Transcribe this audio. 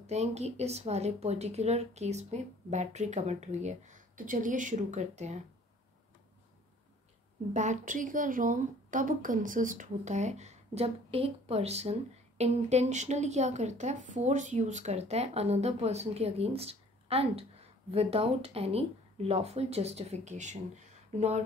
हैं कि इस वाले पर्टिकुलर केस में बैटरी कमिट हुई है। तो चलिए शुरू करते हैं। बैटरी का रॉन्ग तब कंसिस्ट होता है जब एक पर्सन इंटेंशनली क्या करता है, फोर्स यूज़ करता है अनदर पर्सन के against and without any lawful justification.